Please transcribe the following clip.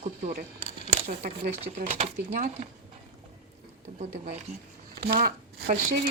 Купюри. Якщо так ближче трошки підняти, то буде видно. На фальшивій.